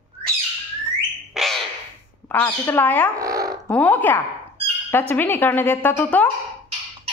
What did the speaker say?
हाथ तो लाया हूँ क्या, टच भी नहीं करने देता तू तो।